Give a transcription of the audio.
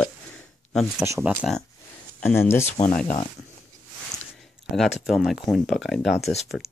But nothing special about that. And then this one I got to fill my coin book. I got this for